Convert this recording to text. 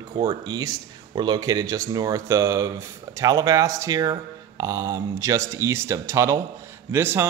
Court East. We're located just north of Tallevast here, just east of Tuttle. This home